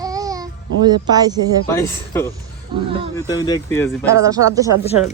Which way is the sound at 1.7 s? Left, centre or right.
Centre.